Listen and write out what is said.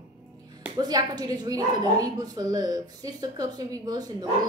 We'll see how I continue this reading for the Libras for love. Six of Cups in reverse and the World.